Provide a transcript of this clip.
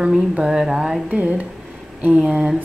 Me, but I did. And